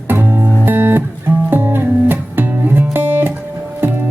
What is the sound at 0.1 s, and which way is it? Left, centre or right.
Music, right.